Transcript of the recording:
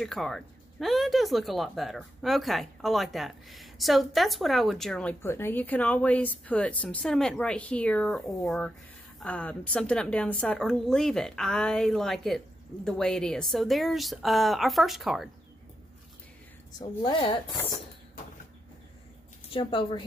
Your card. It does look a lot better. Okay, I like that. So that's what I would generally put. Now you can always put some sentiment right here or something up and down the side, or leave it. I like it the way it is. So there's our first card. So let's jump over here.